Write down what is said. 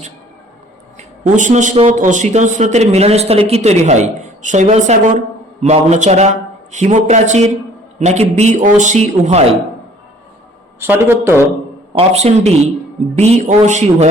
উষ্ণ স্রোত ও শীতল স্রোতের মিলনস্থলে কি তৈরি হয়? শৈবাল সাগর, মগ্নচড়া, হিমপ্রাচীর নাকি বি ও সি উভয়? সঠিক উত্তর option D, B ও সি উভয়।